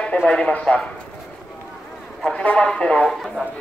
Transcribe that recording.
ってまいりました。立ち止まっての。